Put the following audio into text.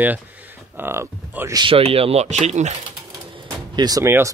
There. I'll just show you I'm not cheating. Here's something else.